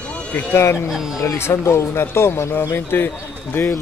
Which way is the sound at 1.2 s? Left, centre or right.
Left.